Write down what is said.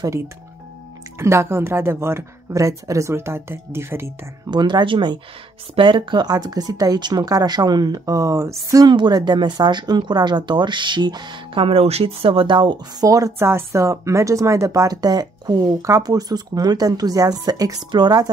Diferit, dacă într-adevăr vreți rezultate diferite. Bun, dragii mei, sper că ați găsit aici măcar așa un sâmbure de mesaj încurajator și că am reușit să vă dau forța să mergeți mai departe cu capul sus, cu mult entuziasm, să explorați.